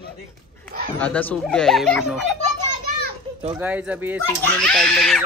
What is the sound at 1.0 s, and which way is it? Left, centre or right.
Speech, centre.